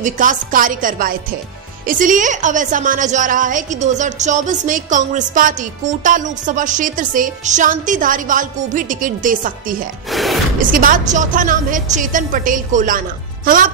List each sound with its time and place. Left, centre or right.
0.0 s a woman's voice: right
10.1 s a sound: centre
10.7 s a woman's voice: right